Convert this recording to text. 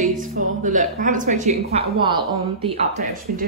For the look. I haven't spoken to you in quite a while on the update I've been doing.